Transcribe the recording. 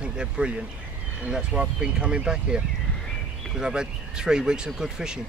Think they're brilliant, and that's why I've been coming back here, because I've had 3 weeks of good fishing.